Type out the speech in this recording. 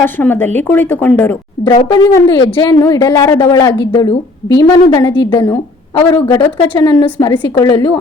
ಆಶ್ರಮದಲ್ಲಿ ಕುಳಿತುಕೊಂಡರು. ದ್ರೌಪದಿ ಒಂದು ಹೆಜ್ಜೆಯನ್ನು ಇಡಲಾರದವಳಾಗಿದ್ದಳು. ಭೀಮನು ದಣದಿದ್ದನು. ಅವರು ಘಟೋತ್ಕಚನನ್ನು ಸ್ಮರಿಸಿಕೊಳ್ಳಲು.